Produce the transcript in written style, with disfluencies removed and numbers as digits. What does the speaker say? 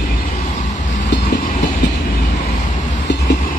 (no speech)